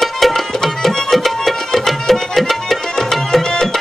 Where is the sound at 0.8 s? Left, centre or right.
Centre.